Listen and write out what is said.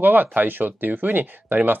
画が対象っていう風になります。